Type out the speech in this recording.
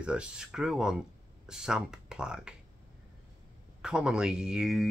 A screw-on sump plug, commonly